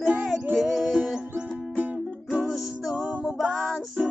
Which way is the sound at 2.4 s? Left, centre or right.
Centre.